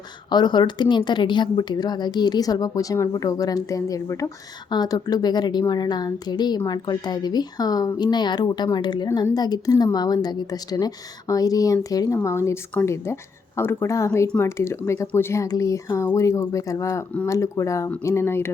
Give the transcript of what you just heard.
ಅವರು ಹೊರಡ್ತೀನಿ ಅಂತ ರೆಡಿ ಆಗಿಬಿಟ್ಟಿದ್ರು. ಹಾಗಾಗಿ ಇರಿ ಸ್ವಲ್ಪ ಪೂಜೆ ಮಾಡಿಬಿಟ್ಟು ಹೋಗೋರಂತೆ ಅಂತ ಹೇಳ್ಬಿಟ್ಟು ತೊಟ್ಲು ಬೇಗ ರೆಡಿ ಮಾಡೋಣ ಅಂಥೇಳಿ ಮಾಡ್ಕೊಳ್ತಾ ಇದ್ದೀವಿ. ಇನ್ನು ಯಾರೂ ಊಟ ಮಾಡಿರಲಿಲ್ಲ, ನಂದಾಗಿತ್ತು ನಮ್ಮ ಮಾವಂದಾಗಿತ್ತು ಅಷ್ಟೇ. ಇರಿ ಅಂಥೇಳಿ ನಮ್ಮ ಮಾವನ ಇರಿಸ್ಕೊಂಡಿದ್ದೆ. ಅವರು ಕೂಡ ವೆಯ್ಟ್ ಮಾಡ್ತಿದ್ರು, ಬೇಗ ಪೂಜೆ ಆಗಲಿ, ಊರಿಗೆ ಹೋಗಬೇಕಲ್ವ, ಅಲ್ಲೂ ಕೂಡ ಏನೇನೋ ಇರುತ್ತೆ.